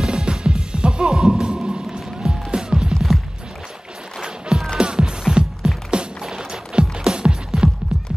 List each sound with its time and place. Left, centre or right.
0.0 s music: centre
4.2 s music: centre